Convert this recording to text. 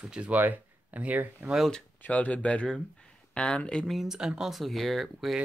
Which is why I'm here in my old childhood bedroom, and it means I'm also here with.